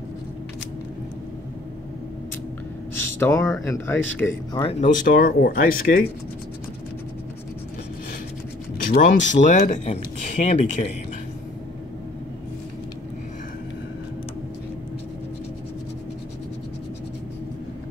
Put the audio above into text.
Star and ice skate. All right, no star or ice skate. Drum sled and candy cane.